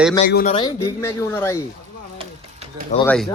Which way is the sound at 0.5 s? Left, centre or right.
Centre.